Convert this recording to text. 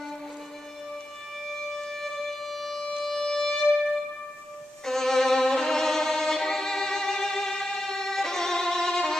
(no speech)